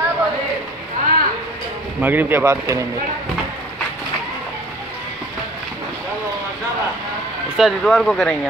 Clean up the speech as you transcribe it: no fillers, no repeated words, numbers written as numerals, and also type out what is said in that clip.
मगरिब के बाद करेंगे उस्ताद, इतवार को करेंगे।